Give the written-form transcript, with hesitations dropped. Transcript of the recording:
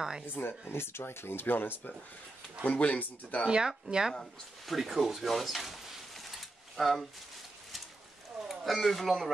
Isn't it? It needs a dry clean, to be honest, but when Williamson did that, it's pretty cool, to be honest. Then move along the